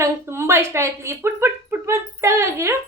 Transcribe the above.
ನಂಗೆ ತುಂಬ ಇಷ್ಟ ಆಯ್ತು. ಈ ಪುಟ್ ಪುಟ್ ಪುಟ್ ಪುಟ್ಟಾಗಿ.